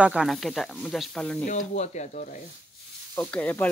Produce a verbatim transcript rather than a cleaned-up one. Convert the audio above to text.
Takana, ketä, mitäs paljon niitä? Ne on vuotiaita oreja. Okei, ja paljon.